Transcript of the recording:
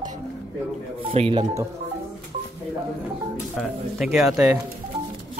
Free lang to. Thank you, ate.